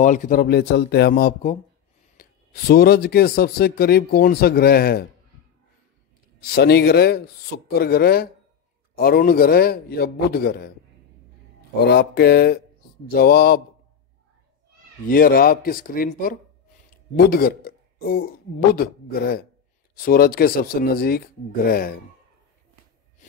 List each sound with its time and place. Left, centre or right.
0.0 s speech: left
6.5 s speech: left
11.8 s speech: left
15.0 s speech: left